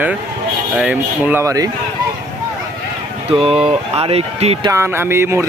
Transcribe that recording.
এই মোল্লাবাড়ি। তো আর একটি টান আমি এই মুহূর্তে।